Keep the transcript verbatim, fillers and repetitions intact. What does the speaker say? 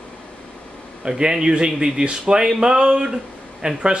Again, using the display mode and press.